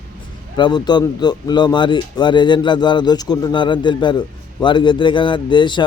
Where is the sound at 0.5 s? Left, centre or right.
Centre.